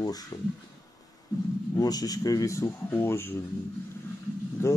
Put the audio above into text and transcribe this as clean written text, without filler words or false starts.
Гоша. Гошечка весь ухоженный. Да.